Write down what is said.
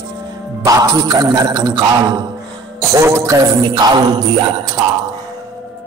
बाकी का नरकंकाल खोद कर निकाल दिया था।